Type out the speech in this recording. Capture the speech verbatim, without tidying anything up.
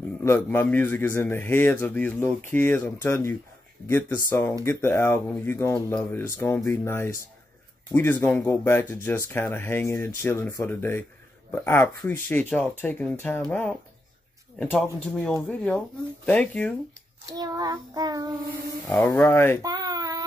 Look, my music is in the heads of these little kids. I'm telling you, get the song, get the album. You're gonna love it. It's gonna be nice. We just gonna go back to just kinda hanging and chilling for the day. But I appreciate y'all taking the time out and talking to me on video. Thank you. You're welcome. All right. Bye.